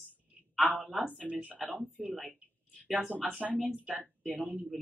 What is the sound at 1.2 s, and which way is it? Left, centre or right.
Speech, right.